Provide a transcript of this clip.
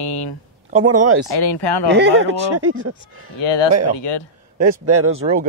On one of those? 18 pound on a motor oil. Jesus. Yeah, that's pretty good. That is real good.